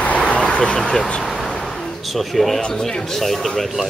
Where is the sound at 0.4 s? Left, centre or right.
Centre.